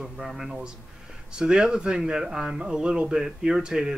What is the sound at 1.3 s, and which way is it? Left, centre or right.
Speech, centre.